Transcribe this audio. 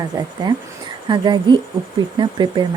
ಆಗುತ್ತೆ. ಹಾಗಾಗಿ ಉಪ್ಪಿಟ್ಟನ್ನ ಪ್ರಿಪೇರ್.